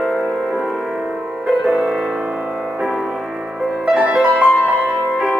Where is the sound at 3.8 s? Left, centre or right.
Centre.